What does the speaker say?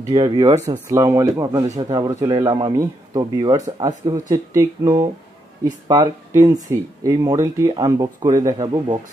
Dear viewers, আসসালামু আলাইকুম। আপনাদের সাথে আবারও চলে এলাম আমি। তো ভিউয়ার্স, আজকে হচ্ছে Tecno Spark 10C এই মডেলটি আনবক্স করে দেখাবো। বক্স।